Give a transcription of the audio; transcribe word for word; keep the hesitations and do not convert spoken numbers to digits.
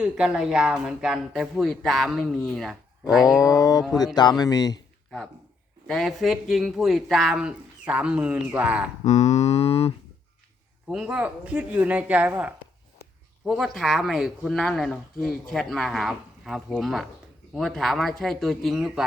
ชื่อกัลยาเหมือนกัน แต่ผู้ติดตามไม่มีนะ อ๋อผู้ติดตามไม่มี ครับ แต่เฟซจริงผู้ติดตามสามหมื่นกว่า อืม ผมก็คิดอยู่ในใจว่าผมก็ถามไอ้คนนั้นเลยเนาะที่แชทมาหาหาผมอ่ะ ผมก็ถามว่าใช่ตัวจริงหรือเปล่า